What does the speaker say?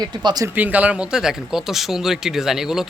একটি পাচ্ছেন পিঙ্ক কালারের মধ্যে, দেখেন কত সুন্দর একটি ডিজাইন। এগুলো।